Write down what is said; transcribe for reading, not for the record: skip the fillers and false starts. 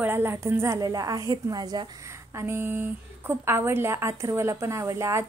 पोळ्या लाटून झालेल्या आहेत माझ्या आणि खूप आवडल्या, अथर्वला पण आवडल्या. आज.